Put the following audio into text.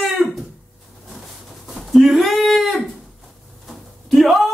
Die Reb! Die